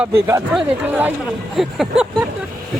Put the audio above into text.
ભેગા થાય ને એટલે લાગ્યું.